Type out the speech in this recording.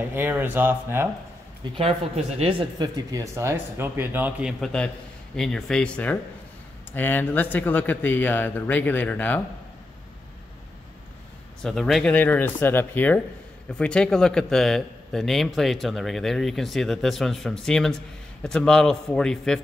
Air is off now. Be careful because it is at 50 PSI, so don't be a donkey and put that in your face there. And let's take a look at the regulator now. So the regulator is set up here. If we take a look at the nameplate on the regulator, you can see that this one's from Siemens. It's a model 4050.